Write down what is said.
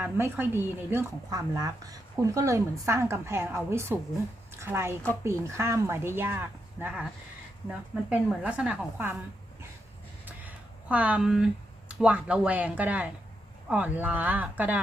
ไม่ค่อยดีในเรื่องของความรัก คุณก็เลยเหมือนสร้างกำแพงเอาไว้สูง ใครก็ปีนข้ามมาได้ยากนะคะ เนาะมันเป็นเหมือนลักษณะของความ หวาดระแวงก็ได้ อ่อนล้าก็ได้